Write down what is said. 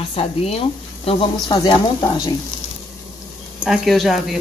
Assadinho. Então vamos fazer a montagem. Aqui eu já havia